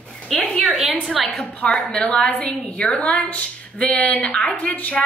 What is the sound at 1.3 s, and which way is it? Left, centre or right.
A woman's voice, left.